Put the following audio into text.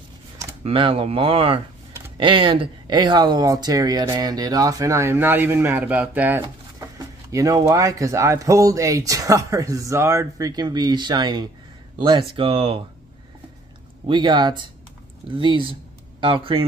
Malamar, and a Holo Altaria to end it off, and I am not even mad about that. You know why? Because I pulled a Charizard freaking V shiny. Let's go. We got these Alcremie.